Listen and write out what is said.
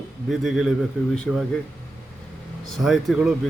ಬೀದಿಗಿಳಿಬೇಕು ಈ ವಿಷಯವಾಗಿ, ಸಾಹಿತಿಗಳು.